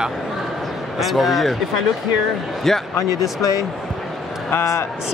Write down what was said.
That's what we do. If I look here on your display,